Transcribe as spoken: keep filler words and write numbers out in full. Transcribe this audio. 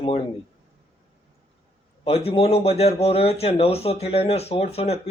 મણની. અજમોનો બજાર ભાવ રહ્યો છે નવસોથી લઈને સોળસો ને.